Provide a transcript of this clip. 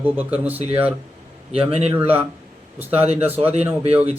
അബൂബക്കർ മുസ്ലിയാർ യമനിലുള്ള ഉസ്താദിന്റെ സ്വാധീനം ഉപയോഗിച്ച്.